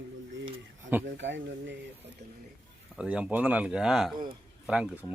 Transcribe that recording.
அது என் பிறந்த நாளுக்கா? ஃப்ராங்க் சும்மா.